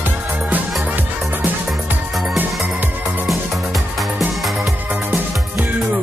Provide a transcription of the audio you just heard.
You.